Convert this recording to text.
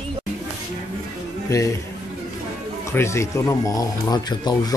Peb crazy tuaj noj mov no tsis tau.